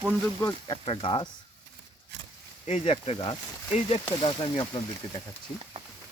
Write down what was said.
রোপণযোগ্য একটা গাছ, এই যে একটা গাছ, এই যে একটা গাছ আমি আপনাদেরকে দেখাচ্ছি।